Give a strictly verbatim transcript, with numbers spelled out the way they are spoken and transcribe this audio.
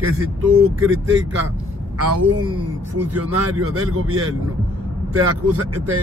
Que si tú criticas a un funcionario del gobierno, te acusa, te